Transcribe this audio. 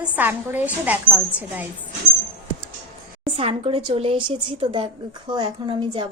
স্নান করে এসে দেখা হচ্ছে গাইজ। স্নান করে চলে এসেছি। তো দেখো এখন আমি যাব।